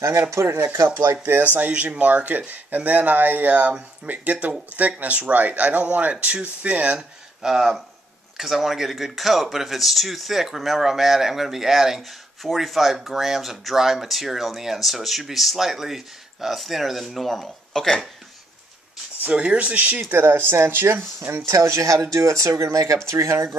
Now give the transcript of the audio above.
I'm going to put it in a cup like this. I usually mark it, and then I get the thickness right. I don't want it too thin because I want to get a good coat, but if it's too thick, remember I'm going to be adding 45 grams of dry material in the end, so it should be slightly thinner than normal. Okay, so here's the sheet that I've sent you, and it tells you how to do it. So we're going to make up 300